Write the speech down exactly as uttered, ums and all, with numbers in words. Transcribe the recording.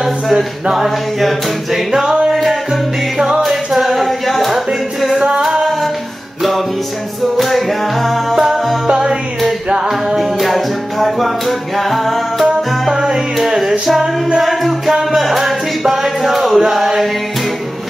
สักหน่อยอย่าเพิ่งใจน้อยนะคนดีขอให้เธออย่าเป็นถือสา โลกนี้ช่างสวยงาม ปั๊บไปนะดา ไม่อยากจะพลาดความงดงาม ปั๊บไปนะฉันนะทุกคำมาอธิบายเท่าไหร่